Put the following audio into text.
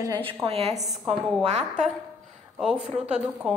A gente conhece como ata ou fruta do conde.